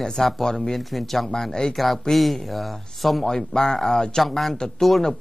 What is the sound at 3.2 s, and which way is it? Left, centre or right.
Speech, centre.